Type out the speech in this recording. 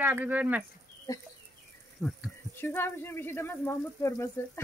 Abi görmesin. Şükrü abi şimdi bir şey demez, Mahmut görmesi.